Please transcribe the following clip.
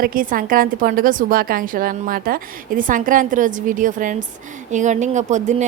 అందరికీ సంక్రాంతి పండుగ శుభాకాంక్షలు అనమాట. ఇది సంక్రాంతి రోజు వీడియో ఫ్రెండ్స్. ఇగోండి ఇంకా పొద్దున్నే.